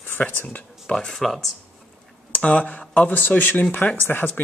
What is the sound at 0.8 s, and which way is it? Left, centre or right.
Speech, centre.